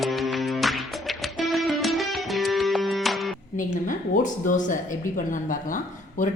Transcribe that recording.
இன்றைக்கி நம்ம ஓட்ஸ் தோசை எப்படி பண்ணலான்னு பார்க்கலாம். ஒரு